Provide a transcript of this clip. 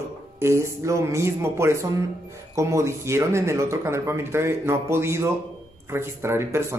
Es lo mismo, por eso, como dijeron en el otro canal, Pamelita, no ha podido registrar el personaje.